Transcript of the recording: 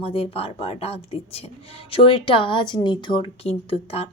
আমাদের বারবার ডাক দিচ্ছেন। শরীরটা আজ নিথর, কিন্তু তার।